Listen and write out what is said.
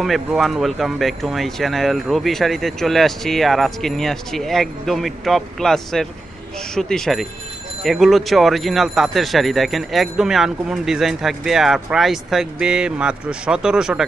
Everyone, welcome back to my channel. রবি শাড়িতে চলে আসছি আর আজকে নিয়ে আসছি একদমই টপ ক্লাসের সুতি শাড়ি। এগুলো হচ্ছে অরিজিনাল তাঁতের শাড়ি। দেখেন একদমই আনকমন ডিজাইন থাকবে আর প্রাইস থাকবে মাত্র 1700 টাকা।